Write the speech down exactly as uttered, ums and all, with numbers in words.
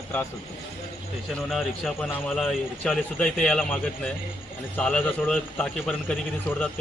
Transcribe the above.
त्रास होतो. स्टेशनवरून रिक्षा पण आम्हाला, रिक्षावालेसुद्धा इथे यायला मागत नाही आणि चालायचा सोडत टाकीपर्यंत कधी कधी सोडतात.